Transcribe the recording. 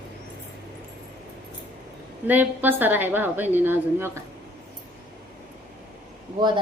लय पसार आहे भावा बहिणीनं अजून, हो का. गोदा.